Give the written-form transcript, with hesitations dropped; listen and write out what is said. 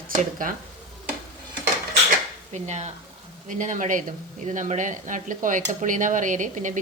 അരച്ചെടുക്കാം. പിന്നെ നമ്മുടെ ഇത് നമ്മുടെ നാട്ടിൽ കോയക്കപ്പുളി എന്നാണ് പറയൽ. പിന്നെ.